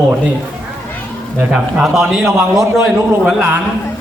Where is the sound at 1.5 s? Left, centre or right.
Centre.